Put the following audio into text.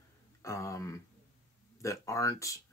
that aren't